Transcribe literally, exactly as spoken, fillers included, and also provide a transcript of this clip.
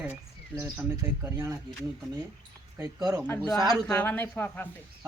એટલે તમે કંઈક કરિયાણા કીટનું તમે કંઈક કરો. મેં કીધું સારું તો. ખાવા નહીં ફાફાશે.